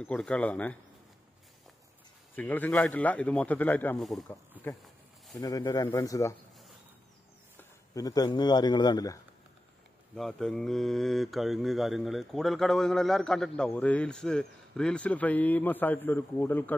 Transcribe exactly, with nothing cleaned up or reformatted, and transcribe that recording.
കൊടുക്കാനുള്ളതാണേ. Single സിംഗിളായിട്ടില്ല, ഇത് മൊത്തത്തിലായിട്ട് നമ്മൾ കൊടുക്കാം. ഓക്കെ, പിന്നെ ഇതിന്റെ ഒരു എൻട്രൻസ് ഇതാ. പിന്നെ തെങ്ങ് കാര്യങ്ങൾ ഇതാണ്ടില്ലേ, ഇതാ തെങ്ങ് കഴുങ്ങ് കാര്യങ്ങൾ. കൂടൽക്കടവ് നിങ്ങളെല്ലാവരും കണ്ടിട്ടുണ്ടാവും. റീൽസ് റീൽസിൽ ഫേമസ് ആയിട്ടുള്ളൊരു കൂടൽക്കടവ്.